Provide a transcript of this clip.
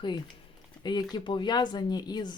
Які пов'язані із